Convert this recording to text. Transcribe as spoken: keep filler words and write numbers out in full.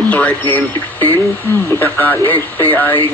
Light nga M sixteen, isa ka S T I.